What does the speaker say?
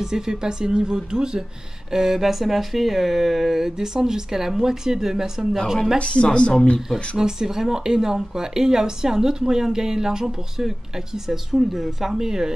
Je les ai fait passer niveau 12, bah, ça m'a fait descendre jusqu'à la moitié de ma somme d'argent maximum. 500 000 poches. Donc c'est vraiment énorme quoi. Et il y a aussi un autre moyen de gagner de l'argent pour ceux à qui ça saoule de farmer.